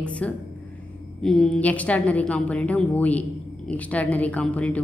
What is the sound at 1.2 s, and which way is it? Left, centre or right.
A woman's voice, centre.